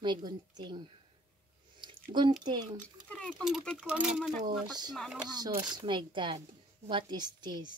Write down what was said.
May gunting. Gunting. Pero panggupit ko ano man Tapos, sus, my God. What is this?